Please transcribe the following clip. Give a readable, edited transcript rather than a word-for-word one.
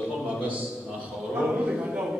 მაგას ნახავ, რომ.